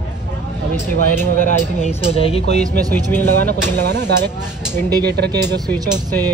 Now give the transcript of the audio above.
अब इसकी वायरिंग वगैरह I think यहीं से हो जाएगी, कोई इसमें स्विच भी नहीं लगाना, कुछ नहीं लगाना, डायरेक्ट इंडिकेटर के जो स्विच है उससे।